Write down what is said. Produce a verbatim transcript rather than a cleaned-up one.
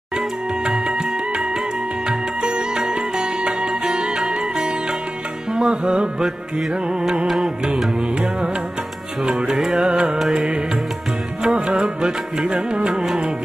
मोहब्बत की रंगीनियाँ छोड़ आए, मोहब्बत की रंग।